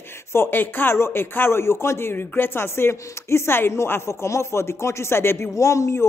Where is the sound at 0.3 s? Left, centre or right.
Left.